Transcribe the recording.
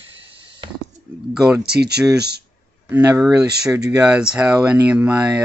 Go to teachers. Never really showed you guys how any of my